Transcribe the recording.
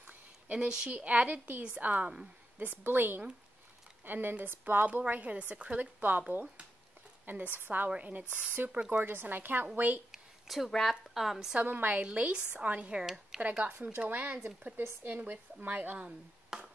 And then she added these this bling, and then this bauble right here, this acrylic bauble, and this flower, and it's super gorgeous. And I can't wait to wrap some of my lace on here that I got from Joann's and put this in with my